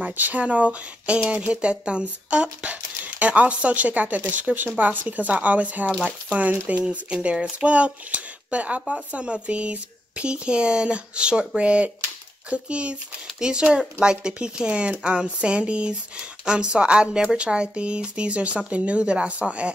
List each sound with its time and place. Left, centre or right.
0.0 s speech: right